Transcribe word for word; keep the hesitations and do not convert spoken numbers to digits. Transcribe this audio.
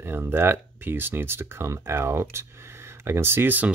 And that piece needs to come out. I can see some